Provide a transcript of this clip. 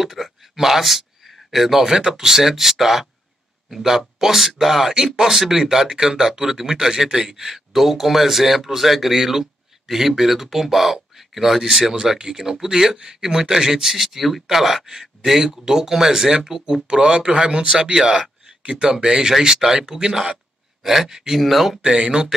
Outra, mas 90% está da impossibilidade de candidatura de muita gente aí. Dou como exemplo o Zé Grilo de Ribeira do Pombal, que nós dissemos aqui que não podia, e muita gente insistiu e está lá. Dou como exemplo o próprio Raimundo Sabiá, que também já está impugnado, né? E não tem.